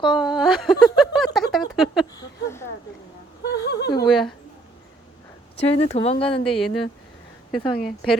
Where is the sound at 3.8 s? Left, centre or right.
Centre.